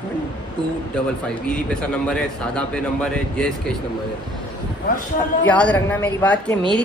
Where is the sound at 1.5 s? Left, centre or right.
Centre.